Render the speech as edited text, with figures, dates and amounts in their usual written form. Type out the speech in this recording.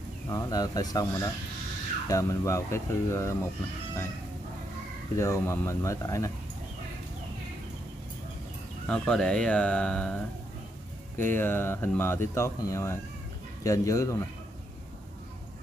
Đó, đã tải xong rồi đó. Giờ mình vào cái thư mục này, đây, video mà mình mới tải nè. Nó có để cái hình mờ TikTok nha các bạn, trên dưới luôn nè.